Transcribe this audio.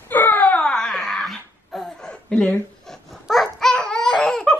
Hello.